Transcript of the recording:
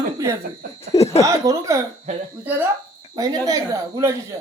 पियाचं. हा खरोखर विचारा, महिन्यात एकदा गुलाबीच्या.